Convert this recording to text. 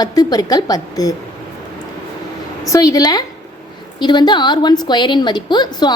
10 பெருக்கல் 10. ஸோ இதில் இது வந்து R1 ஸ்கொயரின் மதிப்பு. ஸோ